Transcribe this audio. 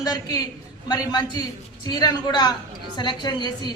అందరికీ మరి మంచి చీరను కూడా సెలెక్షన్ చేసి.